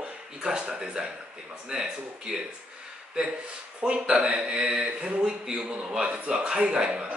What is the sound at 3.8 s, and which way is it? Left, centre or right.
Speech, centre.